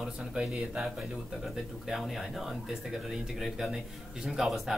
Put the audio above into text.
छन्, कहिले यता कहिले उता गर्दै टुक्र्याउने होइन, अनि त्यस्तै गरेर इन्टिग्रेट गर्ने किसिमका अवस्था।